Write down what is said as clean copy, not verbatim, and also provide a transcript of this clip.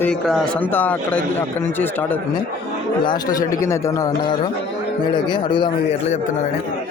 ఇక్కడ సంత అక్కడ నుంచి స్టార్ట్ అవుతుంది. లాస్ట్ షెడ్ కింద అయితే ఉన్నారు అన్నగారు. మీడియాకి అడుగుదాం ఇవి ఎట్లా చెప్తున్నారని.